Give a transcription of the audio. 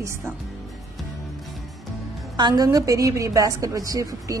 தான். அங்கங்கே பெரிய பெரிய பேஸ்கெட் வச்சு 50,